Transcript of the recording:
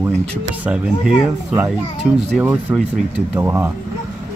Boeing 777 here, flight 2033 to Doha.